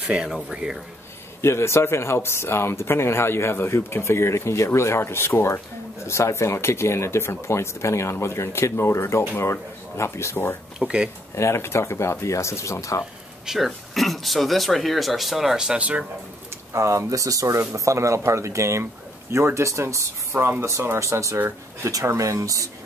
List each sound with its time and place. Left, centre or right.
0.5 s speech: centre
1.4 s speech: left
10.8 s speech: centre
11.3 s speech: left
13.5 s speech: centre
15.8 s speech: right
16.7 s speech: right
20.3 s speech: right
21.4 s speech: right
22.0 s speech: right